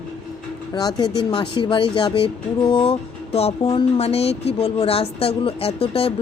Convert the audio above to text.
রথের দিন মাসির বাড়ি যাবে, পুরো তপন মানে কি বলবো, রাস্তাগুলো এতটাই।